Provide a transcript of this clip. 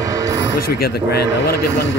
Wish we get the grand. I want to get 1